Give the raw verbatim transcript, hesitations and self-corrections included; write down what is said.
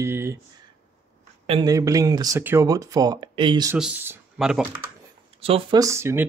Enabling the secure boot for ASUS motherboard. So first you need